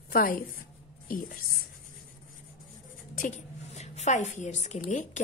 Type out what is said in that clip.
5 years. ठीक है, 5 years के लिए।